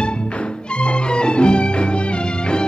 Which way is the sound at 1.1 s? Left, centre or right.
Left.